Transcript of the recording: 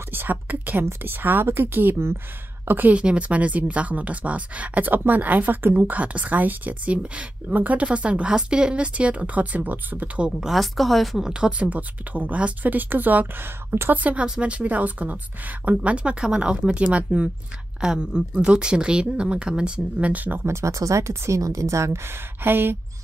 Ich habe gekämpft, ich habe gegeben. Okay, ich nehme jetzt meine 7 Sachen und das war's. Als ob man einfach genug hat. Es reicht jetzt. Man könnte fast sagen, du hast wieder investiert und trotzdem wurdest du betrogen. Du hast geholfen und trotzdem wurdest du betrogen. Du hast für dich gesorgt und trotzdem haben es Menschen wieder ausgenutzt. Und manchmal kann man auch mit jemandem ein Wörtchen reden. Ne? Man kann manchen Menschen auch manchmal zur Seite ziehen und ihnen sagen, hey,